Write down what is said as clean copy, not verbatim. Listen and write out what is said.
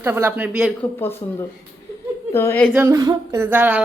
বলে আপনার বিয়ের খুব পছন্দ, তো এই জন্য যারা।